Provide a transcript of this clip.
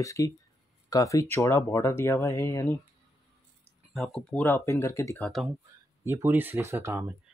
इसकी काफ़ी चौड़ा बॉर्डर दिया हुआ है, यानी मैं आपको पूरा ओपन करके दिखाता हूँ। ये पूरी स्लीव्स का काम है।